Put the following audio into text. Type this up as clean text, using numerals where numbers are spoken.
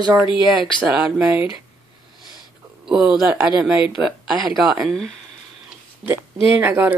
EX that I'd made. Well, that I didn't made, but I had gotten. Then I got a